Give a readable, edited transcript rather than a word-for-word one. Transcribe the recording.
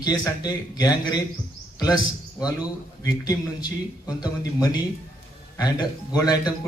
Case అంటే gang rape plus వాళ్ళు victim నుంచి కొంతమంది money and gold item.